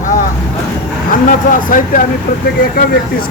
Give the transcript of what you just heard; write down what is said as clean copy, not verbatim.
अन्नाचा साहित्य आम्ही प्रत्येक एका व्यक्तीस.